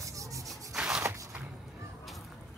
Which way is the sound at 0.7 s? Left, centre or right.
Centre.